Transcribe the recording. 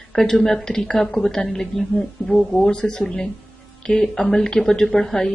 का जो मैं अब तरीका आपको बताने लगी हूँ वो गौर से सुन लें कि अमल के ऊपर जो पढ़ाई।